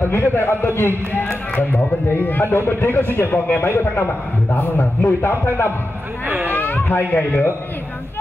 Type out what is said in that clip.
Thành viên tiếp theo anh tên gì? Tên Đỗ Minh Trí. Anh Đỗ Minh Trí có sinh nhật vào ngày mấy của tháng 5 ạ? 18 tháng 5. 18 tháng 5. 2 ngày nữa.